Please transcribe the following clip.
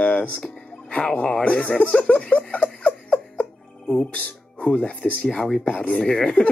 Ask. How hard is it? Oops, who left this yaoi battle here?